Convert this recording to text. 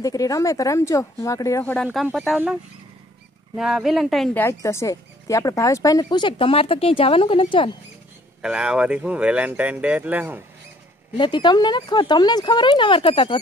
દીકરી રમે તો રમજો, હું આકડી રહોડાનું કામ પતાવ લઉં. ને આ વેલેન્ટાઇન ડે આજ તો છે, તે આપણે ભાવેશભાઈને પૂછે કે તમારે તો ક્યાંય જવાનું કે નથી જવાનું? એટલે આ વારી શું વેલેન્ટાઇન ડે એટલે શું? લેતી તમને નથી ખબર? તમને જ ખબર હોય ને અમારે કરતા તો.